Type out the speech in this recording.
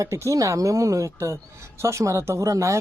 একটা কি না আমি এমন একটা চশমাটা তো পুরো নায়ক।